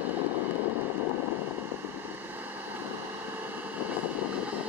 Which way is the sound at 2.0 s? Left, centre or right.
Right.